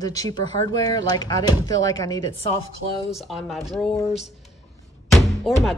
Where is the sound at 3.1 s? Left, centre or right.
Centre.